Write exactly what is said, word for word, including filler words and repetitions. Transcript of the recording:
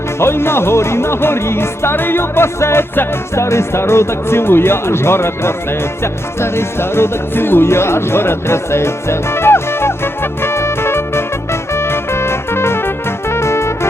Ой, на горі, на горі, старий пасеться, старий стару так цілує, аж гора трясеться, старий стару так цілує, аж гора трясеться.